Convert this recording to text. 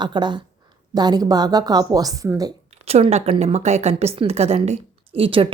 అక్కడ దానికి బాగా కాపు వస్తుంది. చూడండి, అక్కడ నిమ్మకాయ కనిపిస్తుంది కదండి. ఈ చెట్టు.